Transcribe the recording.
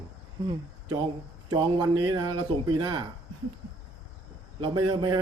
อืม จองวันนี้นะเราส่งปีหน้า เราไม่